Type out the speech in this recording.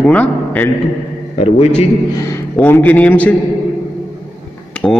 गुणा L2। और वही चीज ओम के नियम से, ओम।